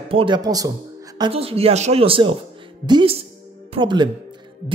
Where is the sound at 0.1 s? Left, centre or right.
Right.